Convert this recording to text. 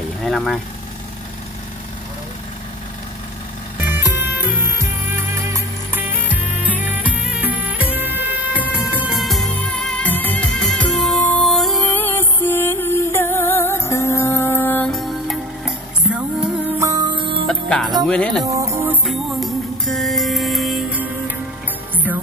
25A. Tất cả là nguyên hết này.